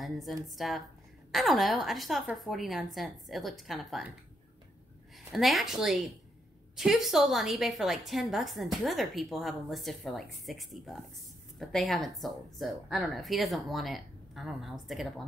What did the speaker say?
And stuff. I don't know. I just thought for 49 cents, it looked kind of fun. And they actually, two sold on eBay for like 10 bucks, and then two other people have them listed for like 60 bucks. But they haven't sold. So I don't know. If he doesn't want it, I don't know. I'll stick it up on